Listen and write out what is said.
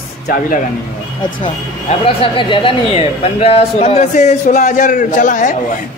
चाबी लगानी है। अच्छा, अप्रोक्स आपका ज़्यादा नहीं है, 15 से 16,000 चला है।